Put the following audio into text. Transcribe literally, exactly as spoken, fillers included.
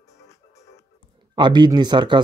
Обидный сарказм.